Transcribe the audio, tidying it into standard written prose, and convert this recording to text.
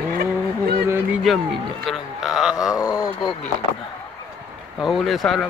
오래 미녀 그런다 거기 있나. 서울에 살아.